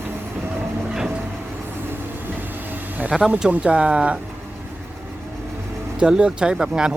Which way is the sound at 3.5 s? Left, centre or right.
Right.